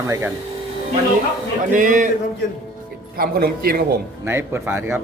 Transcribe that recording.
ำอะไรกัน วันนี้ ทำขนมจีนครับผม ไหนเปิดฝาสิครับ